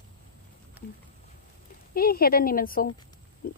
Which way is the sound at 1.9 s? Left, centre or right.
Left.